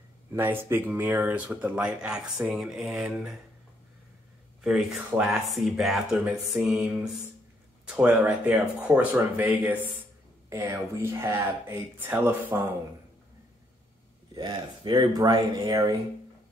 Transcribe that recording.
Nice big mirrors with the light accent in. Very classy bathroom, it seems. Toilet right there. Of course, we're in Vegas and we have a telephone. Yes, very bright and airy.